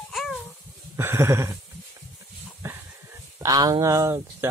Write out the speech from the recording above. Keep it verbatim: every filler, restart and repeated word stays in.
Tanggal.